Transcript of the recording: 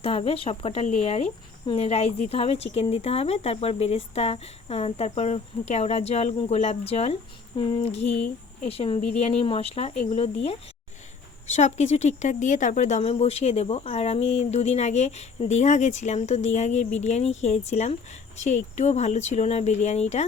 হবে সবকটা লেয়ারই রাইস দিতে হবে, চিকেন দিতে হবে, তারপর বেরেস্তা, তারপর কেওড়া জল, গোলাপ জল, ঘি, এসব বিরিয়ানির মশলা, এগুলো দিয়ে সব কিছু ঠিকঠাক দিয়ে তারপরে দমে বসিয়ে দেবো। আর আমি দুদিন আগে দীঘা গেছিলাম, তো দীঘা গিয়ে বিরিয়ানি খেয়েছিলাম, সে একটুও ভালো ছিল না বিরিয়ানিটা।